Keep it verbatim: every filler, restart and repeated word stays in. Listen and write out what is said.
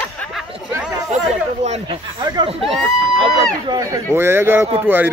Oyo ayagala kutwalira.